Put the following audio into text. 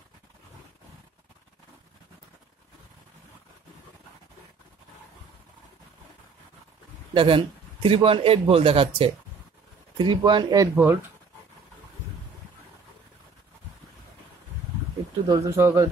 দেখেন 3.8 ভোল্ট দেখাচ্ছে, 3.8 ভোল্ট। একটু ধৈর্য সহকারে।